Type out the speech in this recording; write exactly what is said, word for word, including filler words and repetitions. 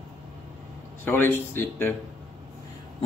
Se olisi sitten.